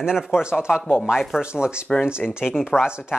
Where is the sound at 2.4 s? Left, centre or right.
Centre.